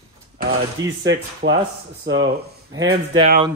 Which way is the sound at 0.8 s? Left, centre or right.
Centre.